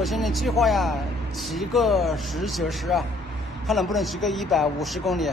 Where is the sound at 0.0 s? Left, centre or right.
Centre.